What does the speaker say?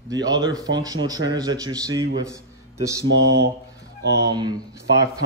The other functional trainers that you see with the small 5-pound